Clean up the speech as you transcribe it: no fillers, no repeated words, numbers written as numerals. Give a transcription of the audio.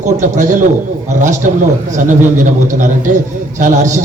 కోట్ల ప్రజలు మన రాష్ట్రంలో సన్నబియ్యం తినబోతున్నారంటే చాలా హర్ష.